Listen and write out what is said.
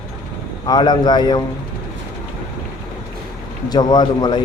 Alangayam, Javadumalai.